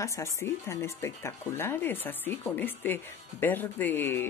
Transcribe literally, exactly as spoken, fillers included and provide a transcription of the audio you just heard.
Así tan espectaculares, así con este verde.